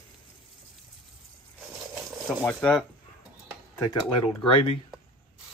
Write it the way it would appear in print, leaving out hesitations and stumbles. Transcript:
Something like that. Take that ladled gravy.